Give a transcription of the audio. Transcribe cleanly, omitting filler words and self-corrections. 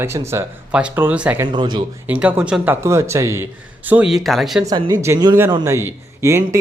Collections first రోజు, second రోజు ఇంకా కొంచెం తక్కువే వచ్చాయి. సో ఈ కలెక్షన్స్ అన్నీ జెన్యున్గానే ఉన్నాయి. ఏంటి?